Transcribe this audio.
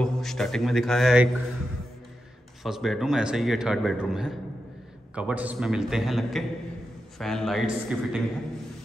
Starting में दिखाया है एक फर्स्ट बेडरूम, ऐसा ही ये थर्ड बेडरूम है। कबर्ड्स इसमें मिलते हैं लग के, फैन लाइट्स की फिटिंग है।